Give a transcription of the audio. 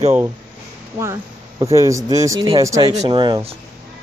Gold. Why? Because this has tapes and rounds.